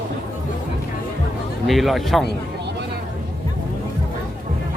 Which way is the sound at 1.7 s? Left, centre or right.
Centre.